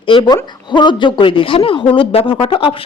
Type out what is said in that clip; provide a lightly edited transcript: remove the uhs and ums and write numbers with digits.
এবং হলুদ যোগ করে দিয়েছি। এখানে হলুদ ব্যবহার করাটা অপশন।